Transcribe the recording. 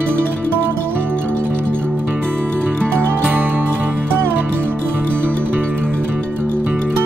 (no speech)